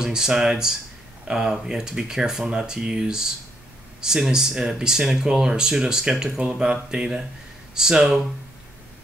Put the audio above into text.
Sides. You have to be careful not to use be cynical or pseudo-skeptical about data. So.